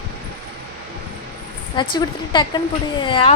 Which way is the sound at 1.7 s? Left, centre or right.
Centre.